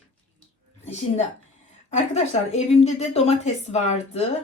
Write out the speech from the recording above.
Şimdi arkadaşlar evimde de domates vardı.